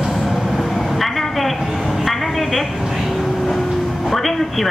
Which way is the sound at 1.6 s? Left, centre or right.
Centre.